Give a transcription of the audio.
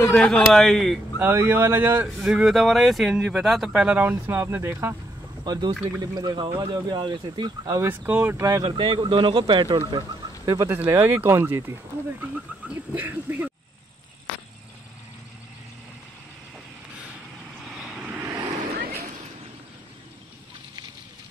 तो देखो भाई, अब ये वाला जो रिव्यू था हमारा ये CNG पे था, तो पहला राउंड इसमें आपने देखा और दूसरे क्लिप में देखा होगा जो अभी आगे से थी। अब इसको ट्राई करते हैं दोनों को पेट्रोल पे, फिर पता चलेगा कि कौन जीती।